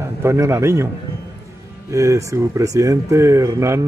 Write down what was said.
Antonio Nariño. Su presidente Hernán.